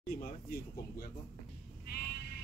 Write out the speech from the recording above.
Hii mawe, hiyo iko kwa mguu yako.